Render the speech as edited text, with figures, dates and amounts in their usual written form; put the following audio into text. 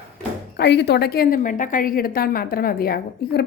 കഴുകി തുടയ്ക്കുകയൊന്നും വേണ്ട, കഴുകിയെടുത്താൽ മാത്രം മതിയാകും. ഈ.